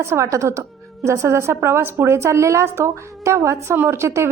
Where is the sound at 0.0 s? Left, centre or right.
Right.